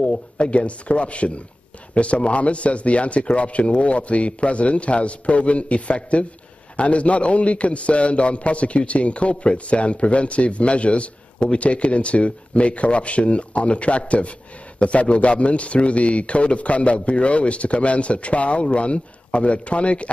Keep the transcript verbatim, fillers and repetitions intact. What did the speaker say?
Against corruption. Mister Mohammed says the anti-corruption war of the president has proven effective and is not only concerned on prosecuting culprits, and preventive measures will be taken to make corruption unattractive. The federal government, through the Code of Conduct Bureau, is to commence a trial run of electronic